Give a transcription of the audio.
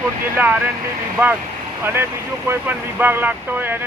જિલ્લા આરએનબી વિભાગ અને બીજું કોઈ પણ વિભાગ લાગતો હોય એને.